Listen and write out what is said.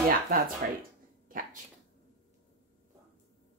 Yeah, that's right. Catch.